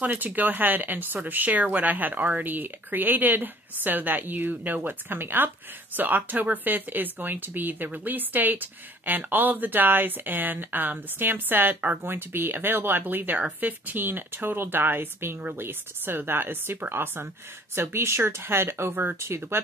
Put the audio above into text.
Wanted to go ahead and sort of share what I had already created so that you know what's coming up. So October 5th is going to be the release date, and all of the dies and the stamp set are going to be available. I believe there are 15 total dies being released, so that is super awesome. So be sure to head over to the website.